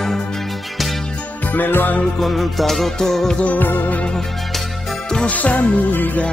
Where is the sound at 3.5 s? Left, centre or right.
Left.